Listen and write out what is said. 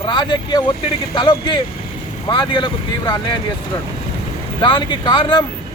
రాజకీయ ఒత్తిడికి తలొగ్గి మాదిగలకు తీవ్ర అన్యాయం చేస్తున్నాడు. దానికి కారణం